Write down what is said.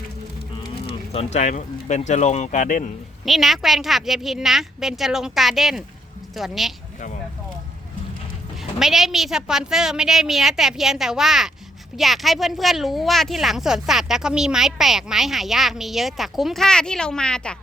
สนใจเบญจรงค์การ์เด้น นี่นะแฟนคลับยายพินนะเบญจรงค์การ์เด้นส่วนนี้ ครับผม ไม่ได้มีสปอนเซอร์ไม่ได้มีนะแต่เพียงแต่ว่าอยากให้เพื่อนๆรู้ว่าที่หลังสวนสัตว์นะเขามีไม้แปลกไม้หายากมีเยอะจ้ะคุ้มค่าที่เรามาจ้ะ